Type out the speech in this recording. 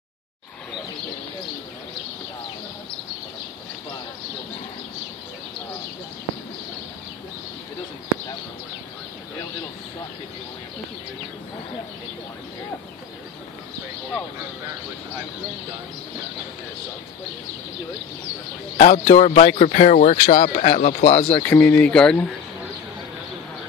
It doesn't that one. It'll suck if you only have 2 years and you want to carry it upstairs. Which I've done, and it sucks, but you can do it. Outdoor bike repair workshop at La Plaza Community Garden.